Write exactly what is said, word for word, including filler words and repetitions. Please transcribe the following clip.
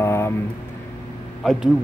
Um, I do.